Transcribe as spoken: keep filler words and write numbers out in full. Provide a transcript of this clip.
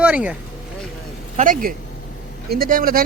வரீங்க கடைக்கு இந்த டைமில்? தனி.